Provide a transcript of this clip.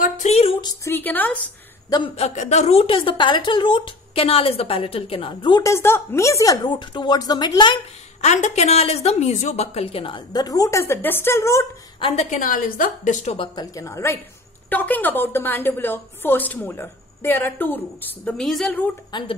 Got three roots, three canals. The root is the palatal root, canal is the palatal canal. Root is the mesial root towards the midline and the canal is the mesiobuccal canal. The root is the distal root and the canal is the distobuccal canal, right? Talking about the mandibular first molar, there are two roots, the mesial root and the